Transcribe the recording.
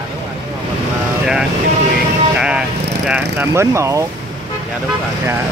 Đúng rồi, nhưng mà mình Dạ. Chính quyền. À, dạ, là mến mộ. Dạ đúng rồi. Dạ.